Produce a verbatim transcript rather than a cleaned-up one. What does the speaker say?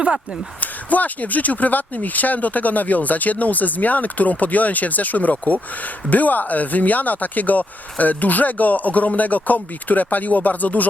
Prywatnym. Właśnie, w życiu prywatnym i chciałem do tego nawiązać. Jedną ze zmian, którą podjąłem się w zeszłym roku, była wymiana takiego dużego, ogromnego kombi, które paliło bardzo dużo.